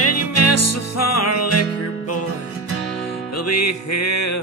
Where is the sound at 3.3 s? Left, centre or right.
Left.